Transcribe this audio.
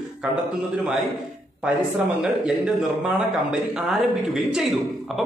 കണ്ടെത്തുന്നതിനുമായി പരിശ്രമങ്ങൾ എന്റെ നിർമ്മാണ കമ്പനി ആരംഭിക്കുകയും ചെയ്തു. അപ്പം